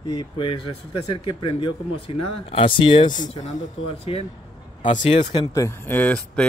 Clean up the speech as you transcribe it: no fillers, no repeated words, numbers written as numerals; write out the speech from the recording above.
Y pues resulta ser que prendió como si nada. Así es. Funcionando todo al 100. Así es, gente.